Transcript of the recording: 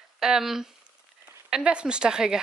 Ein Wespenstachel